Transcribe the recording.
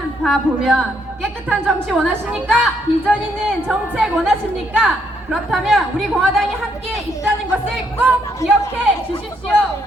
봐보면 깨끗한 정치 원하십니까? 비전 있는 정책 원하십니까? 그렇다면 우리 공화당이 함께 있다는 것을 꼭 기억해 주십시오.